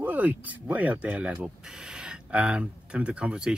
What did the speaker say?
Way, way out there level. Some of the conversations.